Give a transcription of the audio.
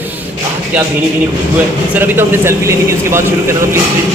क्या भीनी भीनी खुशबू है। सर अभी तो हमने सेल्फी लेनी थी, उसके बाद शुरू करना था, प्लीज़।